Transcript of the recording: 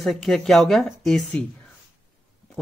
क्या हो गया, AC।